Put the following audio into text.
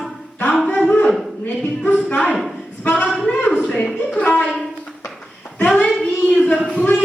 Там вогонь не підпускай, спалахне усе і край. Телевізор,